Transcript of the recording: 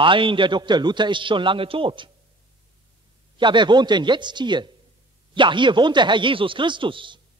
Nein, der Dr. Luther ist schon lange tot. Ja, wer wohnt denn jetzt hier? Ja, hier wohnt der Herr Jesus Christus.